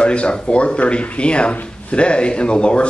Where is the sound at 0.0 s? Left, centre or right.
Left.